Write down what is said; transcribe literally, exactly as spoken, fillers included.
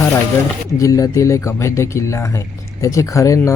हा रायगड जिल्ह्यातील एक अभेद्य किल्ला आहे. त्याचे खरे नाव.